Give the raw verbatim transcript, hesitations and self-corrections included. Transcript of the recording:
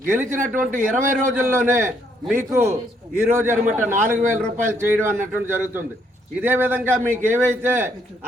గెలిచినటువంటి ఇరవై రోజుల్లోనే మీకు ఈ రోజు అనమాట నాలుగు వేల రూపాయలు చేయడం అన్నటువంటి జరుగుతుంది. ఇదే విధంగా మీకు ఏవైతే